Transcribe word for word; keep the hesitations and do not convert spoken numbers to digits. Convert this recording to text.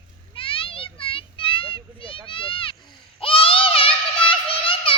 એ.